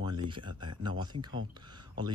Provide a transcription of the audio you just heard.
I leave it at that? No, I think I'll leave.